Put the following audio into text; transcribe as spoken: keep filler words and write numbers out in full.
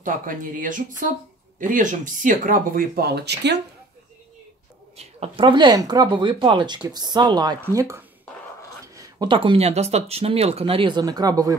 Так они режутся. Режем все крабовые палочки. Отправляем крабовые палочки в салатник. Вот так у меня достаточно мелко нарезаны крабовые